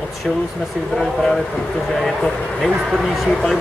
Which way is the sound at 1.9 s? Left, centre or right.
Centre.